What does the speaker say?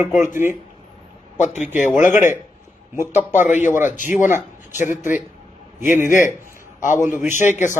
ಹೇಳ್ಕೊಳ್ತೀನಿ. ಪತ್ರಿಕೆಯ ಒಳಗಡೆ ಮುತ್ತಪ್ಪ ರೈಯವರ ಜೀವನ ಚರಿತ್ರೆ ಏನಿದೆ, ಆ ಒಂದು ವಿಷಯಕ್ಕೆ.